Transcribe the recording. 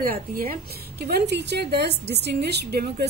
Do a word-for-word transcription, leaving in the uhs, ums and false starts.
जाती है कि one feature thus distinguish democracy.